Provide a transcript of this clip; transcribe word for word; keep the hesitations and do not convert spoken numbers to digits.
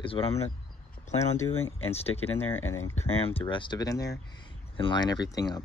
Is what I'm gonna plan on doing, and stick it in there and then cram the rest of it in there and line everything up.